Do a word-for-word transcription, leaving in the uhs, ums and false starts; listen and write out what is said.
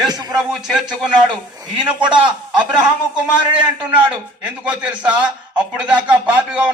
యేసు ప్రభు చేర్చుకున్నాడు. ఈయన కూడా అబ్రహాము కుమారుడే అంటున్నాడు. ఎందుకో తెలుసా? అప్పుడు దాకా పాపిగా.